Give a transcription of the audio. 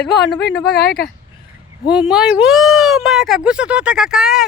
भावनं बहिण बघा आहे का? हो माय, हो माय, का घुसत होता का काय?